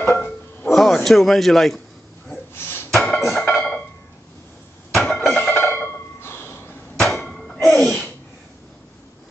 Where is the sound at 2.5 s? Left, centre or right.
Left.